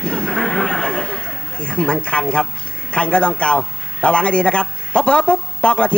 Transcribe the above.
มันคันครับ คันก็ต้องเการะวังให้ดีนะครับพอเผลอปุ๊บปอกละที